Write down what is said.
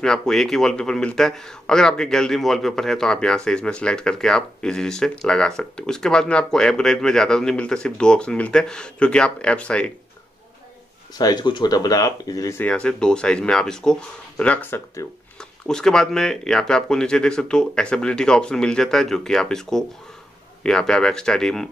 में आपको एक ही वॉलपेपर मिलता है। अगर आपके गैलरी में वॉलपेपर है तो आप यहाँ से इसमें सेलेक्ट करके आप इजीली से लगा सकते हो। उसके बाद में आपको ऐप ग्राइड में ज़्यादा तो नहीं मिलता, सिर्फ दो ऑप्शन मिलते हैं, जो कि आप ऐप साइज को छोटा बड़ा आप इजीली से यहाँ से दो साइज में आप इसको रख सकते हो। उसके बाद में यहाँ पे आपको नीचे देख सकते हो एसेबिलिटी का ऑप्शन मिल जाता है, जो कि आप इसको यहाँ पे आप एक्स्ट्रा